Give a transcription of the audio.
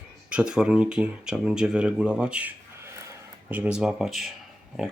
Przetworniki trzeba będzie wyregulować, żeby złapać.